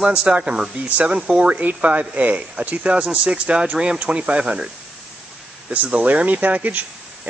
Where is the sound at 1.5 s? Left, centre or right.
Right.